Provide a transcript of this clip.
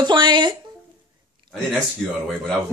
Playing? I didn't execute all the way, but I was.